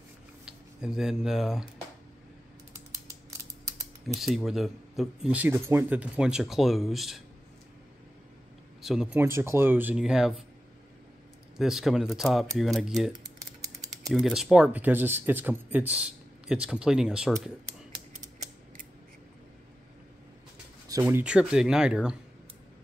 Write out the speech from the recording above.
And then you can see where you can see the point that the points are closed. So when the points are closed and you have this coming to the top, you're going to get a spark because it's completing a circuit. So when you trip the igniter,